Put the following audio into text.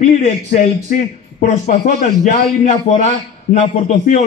Πλήρη εξέλιξη, προσπαθώντας για άλλη μια φορά να φορτωθεί ο